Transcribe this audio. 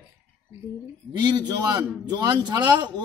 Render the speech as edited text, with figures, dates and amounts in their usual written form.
বীর জওয়ান, জওয়ান ছাড়া।